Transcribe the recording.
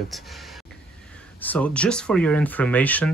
So just for your information,